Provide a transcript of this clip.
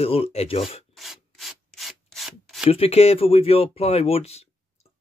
Little edge off. Just be careful with your plywoods.